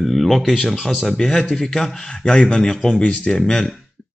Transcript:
Location الخاصة بهاتفك أيضا يقوم باستعمال.